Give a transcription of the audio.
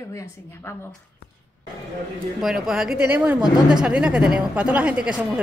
Os voy a enseñar, vamos. Bueno, pues aquí tenemos el montón de sardinas que tenemos. Para toda la gente que somos.